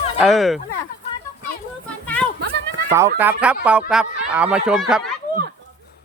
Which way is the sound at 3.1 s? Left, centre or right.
Centre.